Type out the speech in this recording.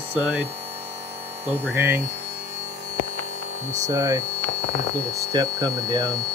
Side overhang, this side, there's a little step coming down.